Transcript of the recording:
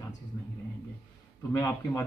Chances नहीं रहेंगे। तो मैं आपके माध्यम।